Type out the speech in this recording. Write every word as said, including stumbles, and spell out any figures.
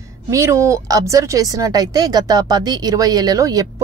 మీరు అబ్జర్వ్ చేసినట్టయితే గత పది ఇరవై ఏళ్లలో ఎప్పుడు.